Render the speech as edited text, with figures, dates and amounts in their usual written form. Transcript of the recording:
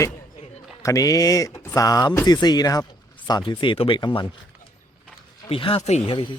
คันนี้3 cc นะครับ3 cc ตัวเบรกน้ำมัน ปี 54ครับพี่